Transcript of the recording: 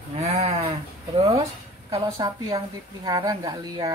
Nah, terus kalau sapi yang dipelihara nggak liar.